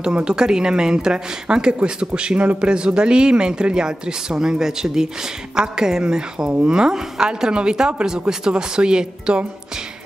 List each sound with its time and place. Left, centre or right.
0.0 s speech: centre